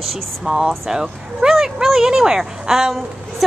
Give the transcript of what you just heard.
She's small, so really, really anywhere. So